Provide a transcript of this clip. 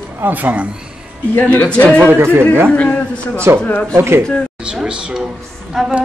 Anfangen. Ja, Zum Fotografieren, ja? So, okay. Das ist alles so. Aber.